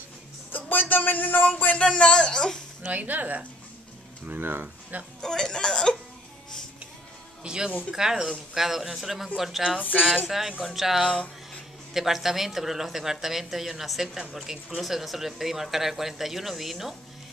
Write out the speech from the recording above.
Supuestamente no encuentran nada. No hay nada. No hay nada. No. No hay nada. Y yo he buscado, nosotros hemos encontrado casa, encontrado departamentos, pero los departamentos ellos no aceptan, porque incluso nosotros le pedimos al Canal 41, vino.